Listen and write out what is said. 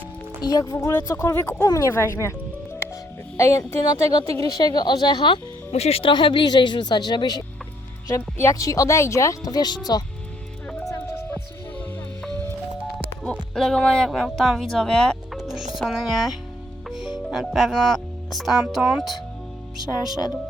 I jak w ogóle cokolwiek u mnie weźmie. Ej, ty na tego tygrysiego orzecha musisz trochę bliżej rzucać, żeby jak ci odejdzie, to wiesz co. Albo cały czas patrzeć na tą wędkę. Bo Legomaniak miał tam, widzowie, wyrzucony, nie. Na pewno stamtąd przeszedł.